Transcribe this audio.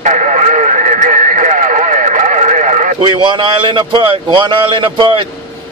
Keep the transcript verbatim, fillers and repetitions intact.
We one island apart, one island apart.